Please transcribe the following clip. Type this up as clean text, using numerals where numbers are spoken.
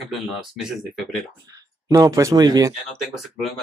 Ejemplo, en los meses de febrero. No, pues muy bien. Ya no tengo ese problema.